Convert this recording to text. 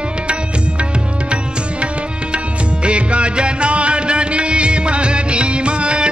एका जनार्दनी मनी.